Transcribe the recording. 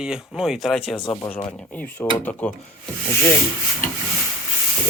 Ну і третє за бажанням. І все, отако. Жик.